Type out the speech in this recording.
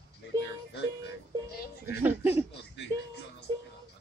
No, they're very.